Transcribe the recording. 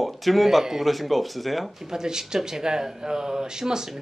질문 받고 그러신 거 없으세요? 이 팥을 직접 제가 심었습니다.